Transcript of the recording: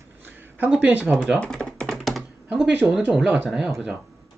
한국 BNC 봐보죠. 한국 BNC 오늘 좀 올라갔잖아요. 그죠?